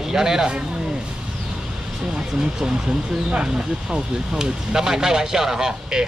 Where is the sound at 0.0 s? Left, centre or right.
Centre.